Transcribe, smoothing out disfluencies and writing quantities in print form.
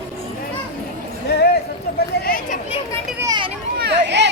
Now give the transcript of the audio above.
ಚಪ್ಪಲಿ ಹಾಕೊಂಡಿರಿ ನಿಮ್ಮ.